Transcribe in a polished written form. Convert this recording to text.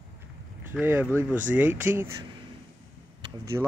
Today, I believe, was the 18th of July.